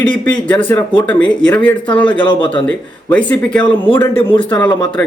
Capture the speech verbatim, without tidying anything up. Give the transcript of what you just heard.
TDP Janasena కూటమి ఇరవై ఏడు స్థానాల్లో గెలవబోతోంది. వైసీపీ కేవలం మూడు అంటే మూడు స్థానాల్లో మాత్రమే.